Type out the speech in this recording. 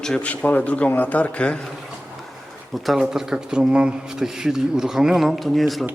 Czy ja przypalę drugą latarkę, bo ta latarka, którą mam w tej chwili uruchomioną, to nie jest latarka.